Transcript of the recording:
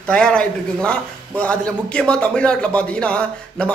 தயாராகிட்டு இருக்குங்களா. அதில் முக்கியமாக தமிழ்நாட்டில் பார்த்தீங்கன்னா நம்ம